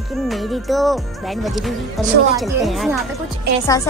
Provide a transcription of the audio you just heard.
लेकिन मेरी तो बैंड बज रही थी, पर मैंने कहा चलते हैं यार। यहाँ पे कुछ ऐसा सा।